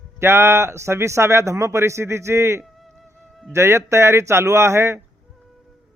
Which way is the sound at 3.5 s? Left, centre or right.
Right.